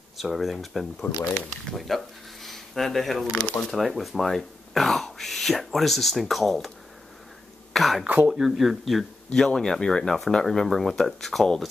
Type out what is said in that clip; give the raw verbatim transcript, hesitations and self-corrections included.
So everything's been put away and cleaned up. And I had a little bit of fun tonight with my, oh shit, what is this thing called? God, Colt, you're, you're, you're yelling at me right now for not remembering what that's called.